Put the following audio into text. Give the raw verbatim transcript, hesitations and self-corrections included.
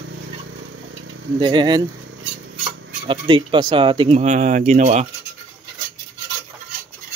And then, update pa sa ating mga ginawa.